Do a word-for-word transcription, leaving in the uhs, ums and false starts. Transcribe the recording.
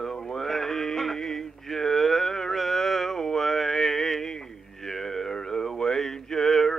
A wager, a wager, a wager.